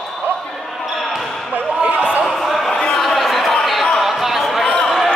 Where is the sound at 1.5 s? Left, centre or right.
Right.